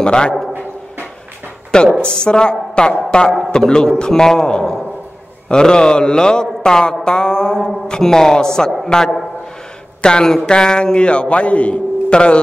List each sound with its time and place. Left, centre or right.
0.0 s a man's voice: centre
1.7 s a woman's voice: centre